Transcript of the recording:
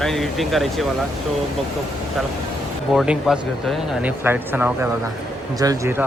Editing करायची आहे मला, सो बघतो. चला, बोर्डिंग पास घेतोय आणि फ्लाईटचं नाव काय बघा, जलजिरा.